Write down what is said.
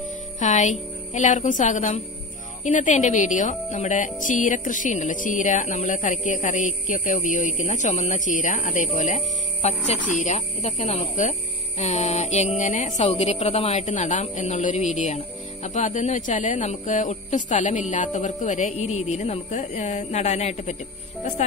Hi, എല്ലാവർക്കും സ്വാഗതം. ഇന്നത്തെ എന്റെ വീഡിയോ നമ്മുടെ ചീര കൃഷി ഉണ്ടല്ലോ, ചീര നമ്മൾ കറിക്കൊക്കെ ഉപയോഗിക്കുന്ന ചുമന്ന ചീര, അതേപോലെ പച്ച ചീര, ഇതൊക്കെ നമുക്ക് എങ്ങനെ സൗകര്യപ്രദമായിട്ട് നടാം എന്നുള്ളൊരു വീഡിയോ ആണ്. അപ്പൊ അതെന്ന് വെച്ചാൽ നമുക്ക് ഒട്ടും സ്ഥലമില്ലാത്തവർക്ക് വരെ ഈ രീതിയിൽ നമുക്ക് നടാനായിട്ട് പറ്റും. അപ്പൊ